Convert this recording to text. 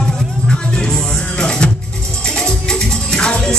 Alice. Alice.